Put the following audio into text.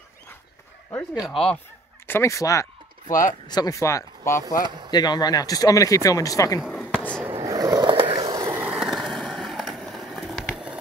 I reckon and a half. Something flat. Flat? Something flat. Bar flat? Yeah, go on right now. Just, I'm gonna keep filming. Just fucking.